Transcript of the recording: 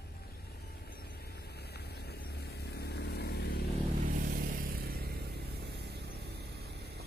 (no speech)